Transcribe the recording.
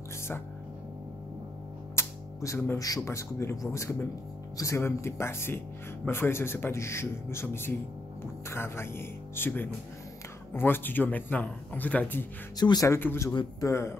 Ça, vous serez même chaud parce que vous allez voir, vous serez même dépassé. Mes frères et sœurs, ce n'est pas du jeu. Nous sommes ici pour travailler. Suivez-nous. On va au studio maintenant. On vous a dit, si vous savez que vous aurez peur.